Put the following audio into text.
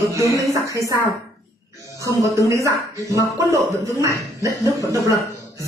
Có tướng đánh giặc hay sao? Không có tướng đánh giặc mà quân đội vẫn vững mạnh, đất nước vẫn độc lập.